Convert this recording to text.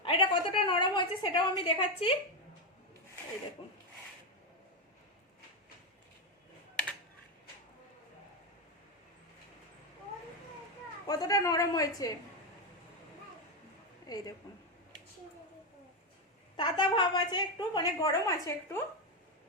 আর এটা কতটা নরম হয়েছে সেটাও আমি দেখাচ্ছি। এই দেখুন, কতটা নরম হয়েছে। এই দেখুন, তাতা ভাব আছে একটু, মানে গরম আছে একটু।